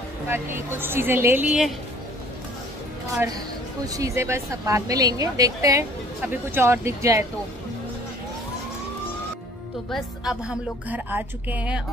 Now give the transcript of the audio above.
बाकी कुछ चीज़ें ले ली हैं और कुछ चीज़ें बस अब बाद में लेंगे, देखते हैं अभी कुछ और दिख जाए तो। तो बस अब हम लोग घर आ चुके हैं।